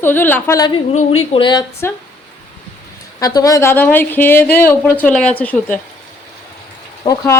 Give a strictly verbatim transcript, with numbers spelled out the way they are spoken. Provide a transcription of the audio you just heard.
তোজো লাফালাফি হুড়োহুড়ি করে যাচ্ছে। আর তোমাদের দাদাভাই খেয়ে দিয়ে ওপরে চলে গেছে শুতে। ও খাওয়া।